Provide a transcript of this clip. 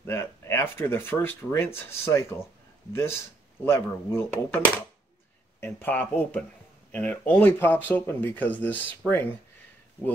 that after the first rinse cycle, this lever will open up and pop open. And it only pops open because this spring will